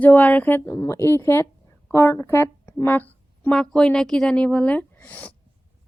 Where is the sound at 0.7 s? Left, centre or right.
Left.